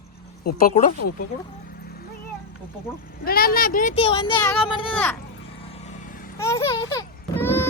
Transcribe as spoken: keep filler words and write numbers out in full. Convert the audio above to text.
ಉಪ್ಪ ಕೊಡು, ಉಪ್ಪ ಕೊಡು, ಉಪ್ಪ ಕೊಡು. ಬಿಡಲ್ಲ, ಬೀಳ್ತಿ ಒಂದೇ ಆಗ ಮಾಡ್ದದ.